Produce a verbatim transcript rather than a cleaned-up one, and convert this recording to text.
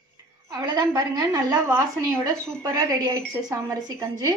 அவ்வளோதான் பாருங்கள், நல்லா வாசனையோட சூப்பராக ரெடி ஆயிடுச்சு சாமரிசி கஞ்சி.